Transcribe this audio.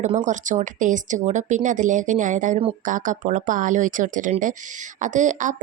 ഇടുമ്പം കുറച്ചുകൂടെ ടേസ്റ്റ് കൂടും. പിന്നെ അതിലേക്ക് ഞാനിതാ ഒരു 3/4 കപ്പോളം പാൽ ഒഴിച്ച് കൊടുത്തിട്ടുണ്ട്. അത് ആ.